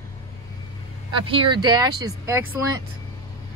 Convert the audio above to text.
Up here, dash is excellent.